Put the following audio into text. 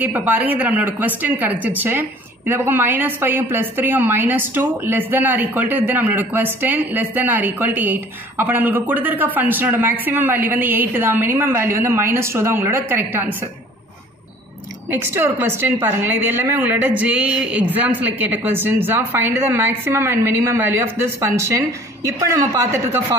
இப்போ பாருங்க, இது நம்மளோட கொஸ்டின் கிடச்சிருச்சு. இந்த பக்கம் -5 +3 -2 less than or equal to, இது நம்மளோட question less than or equal to 8. அப்போ நம்மளுக்கு கொடுத்துருக்க ஃபங்க்ஷனோட மேக்ஸிமம் வேல்யூ வந்து 8 தான், மினிமம் வேல்யூ வந்து -2 தான் உங்களோட correct answer. Next ஒரு கொஸ்டின் பாருங்களேன். இது எல்லாமே உங்களோட ஜேஇ எக்ஸாம்ஸில் கேட்ட கொஸ்டின்ஸ் தான். Find the maximum and minimum value of this function. இப்போ நம்ம பார்த்துட்டு இருக்க.